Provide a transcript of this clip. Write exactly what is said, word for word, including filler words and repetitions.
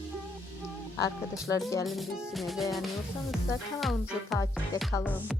Arkadaşlar, Gelin dizisini beğeniyorsanız da kanalımızı takipte kalın.